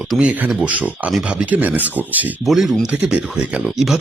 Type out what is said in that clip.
তুমি এখানে বসো, আমি ভাবিকে ম্যানেজ করছি বলে রুম থেকে বের হয়ে গেল। ইভা।